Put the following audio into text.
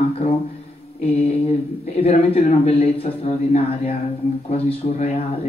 Macro, e è veramente di una bellezza straordinaria, quasi surreale.